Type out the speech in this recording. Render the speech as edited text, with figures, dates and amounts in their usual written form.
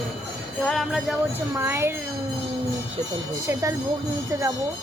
এবার আমরা যাবো হচ্ছে মায়ের শীতল ভোগ নিতে যাব।